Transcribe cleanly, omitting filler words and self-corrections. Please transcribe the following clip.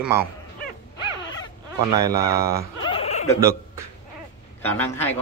Màu. Con này là đực. Khả năng hai con.